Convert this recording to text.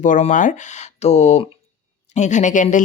বড় মার। তো এখানে ক্যান্ডেল।